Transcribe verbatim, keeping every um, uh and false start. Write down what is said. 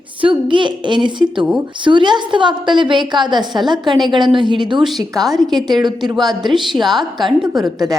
ಸುಗ್ಗಿ ಎನಿಸಿತು. ಸೂರ್ಯಾಸ್ತವಾಗ್ತಲೇ ಬೇಕಾದ ಸಲಕರಣೆಗಳನ್ನು ಹಿಡಿದು ಶಿಕಾರಿಗೆ ತೆರಳುತ್ತಿರುವ ದೃಶ್ಯ ಕಂಡುಬರುತ್ತದೆ.